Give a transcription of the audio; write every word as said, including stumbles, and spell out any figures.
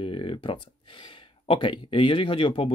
procent. Ok, jeżeli chodzi o pobór